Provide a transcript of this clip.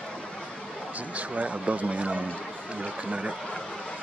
It's right above me and I'm looking at it.